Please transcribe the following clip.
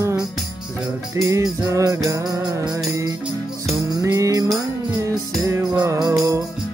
ज्योति जगाई सुम्निमा सेवाओ।